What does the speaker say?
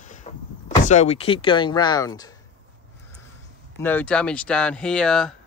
So we keep going round. No damage down here.